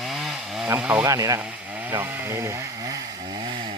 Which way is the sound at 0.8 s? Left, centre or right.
Centre.